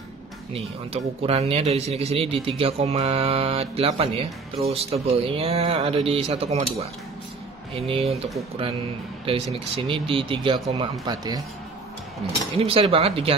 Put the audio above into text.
Nih, untuk ukurannya dari sini ke sini di 3,8 ya. Terus tebalnya ada di 1,2. Ini untuk ukuran dari sini ke sini di 3,4 ya. Ini bisa banget.